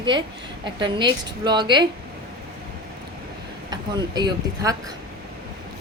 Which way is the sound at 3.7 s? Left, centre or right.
Centre.